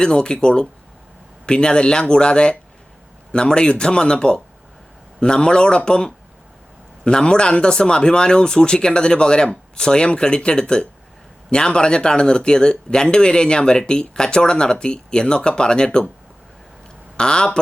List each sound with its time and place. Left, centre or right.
0.0 s speech: centre
17.2 s speech: centre